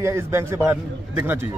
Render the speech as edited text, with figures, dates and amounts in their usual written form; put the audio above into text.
इस बैंक से बाहर दिखना चाहिए।